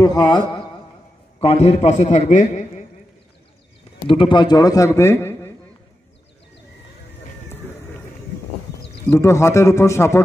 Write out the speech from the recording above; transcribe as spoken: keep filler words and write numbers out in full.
হাত কাঁধের পাশে থাকবে, দুটো পা জড়ো থাকবে, দুটো হাতের উপর সাপোর্ট।